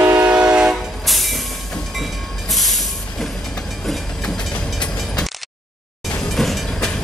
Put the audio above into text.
(no speech)